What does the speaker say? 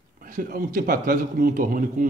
Há um tempo atrás eu comi um torrone com